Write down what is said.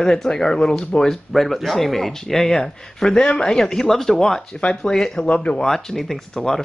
That's like our little boy's right about the same age. Yeah. For them, he loves to watch. If I play it, he'll love to watch, and he thinks it's a lot of